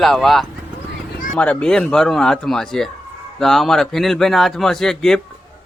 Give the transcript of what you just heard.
વાહ, અમારા બેન ભારુના હાથમાં છે. તો આ અમારા ફેનિલભાઈના હાથમાં છે ગિફ્ટ.